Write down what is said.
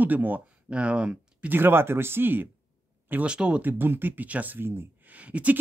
Будемо підігравати Росії і влаштовувати бунти під час війни. І тільки